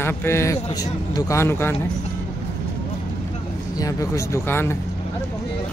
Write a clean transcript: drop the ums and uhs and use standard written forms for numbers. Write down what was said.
यहाँ पे कुछ दुकान उकान है, यहाँ पे कुछ दुकान है।